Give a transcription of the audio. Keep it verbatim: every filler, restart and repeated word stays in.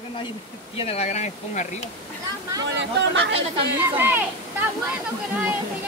Tiene la gran esponja arriba. Molestó más la camisa. Está bueno que no haya.